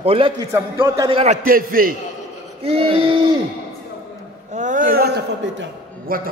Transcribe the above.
Olekisa moto otaleka na TV. Wata fo beta. Wata.